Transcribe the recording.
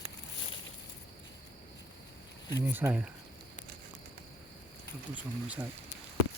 อันนี้ไม่ใช่นะ ท่านผู้ชมไม่ใช่